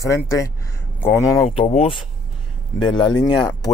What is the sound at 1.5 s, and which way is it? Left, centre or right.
Speech, left.